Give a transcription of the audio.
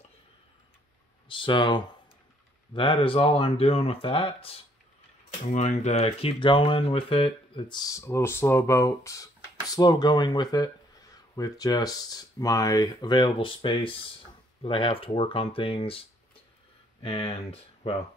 So that is all I'm doing with that. I'm going to keep going with it. It's a little slow boat, slow going with it, with just my available space that I have to work on things. And well,